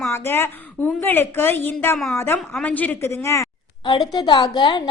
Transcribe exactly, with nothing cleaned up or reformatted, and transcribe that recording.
உங்களுக்கு இந்த மாதம் அமைஞ்சிருக்குதுங்க. அடுத்ததாக.